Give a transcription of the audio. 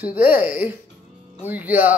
Today, we got